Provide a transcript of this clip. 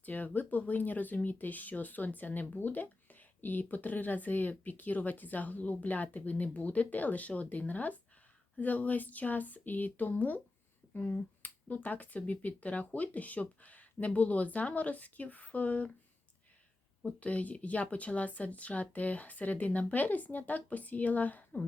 Ви повинні розуміти, що сонця не буде, і по три рази пікірувати, заглубляти ви не будете, лише один раз за весь час. І тому, ну, так собі підрахуйте, щоб не було заморозків. От я почала саджати середина березня, так посіяла, ну,